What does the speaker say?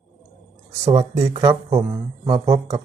สวัสดีครับผมมาพบกับ